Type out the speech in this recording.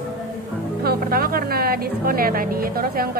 Pertama karena diskon ya tadi, terus yang